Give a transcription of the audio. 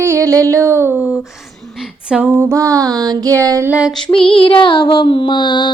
ఎలలో సౌభాగ్య Lakshmi రావమ్మ.